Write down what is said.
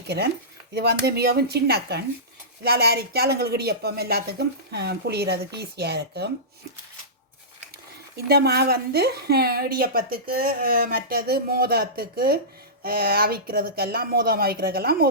இது வந்து மிகவும் சின்ன கண். இதால் அரிச்சால் எங்களுக்கு இடியப்பம் எல்லாத்துக்கும் புளியறதுக்கு ஈஸியாக இருக்கும். இந்த மா வந்து இடியப்பத்துக்கு, மற்றது மோதகத்துக்கு அவிக்கிறதுக்கெல்லாம், மோதகம் அவிக்கிறதுக்கெல்லாம்.